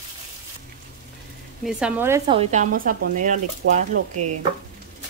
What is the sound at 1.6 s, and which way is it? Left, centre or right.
Speech, centre.